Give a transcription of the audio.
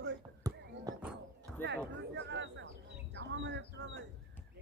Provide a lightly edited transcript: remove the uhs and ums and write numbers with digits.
Жаман ойнап тұрады.